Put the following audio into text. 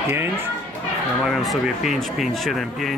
5. Namawiam sobie 5, 5, 7, 5.